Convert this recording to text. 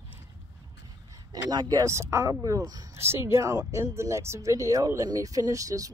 And I guess I will see y'all in the next video. Let me finish this.